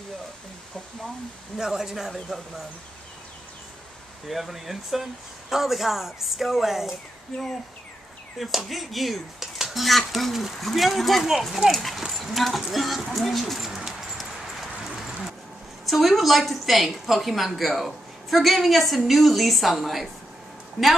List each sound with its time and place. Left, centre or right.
1.6 s a woman's voice: centre
4.3 s a woman's voice: centre
8.4 s a woman's voice: centre
13.7 s bird: centre
14.9 s vehicle: centre
15.8 s a woman's voice: centre